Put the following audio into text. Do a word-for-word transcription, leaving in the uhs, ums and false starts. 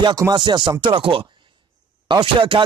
Kumase Asante Kotoko ɔhwɛ ka.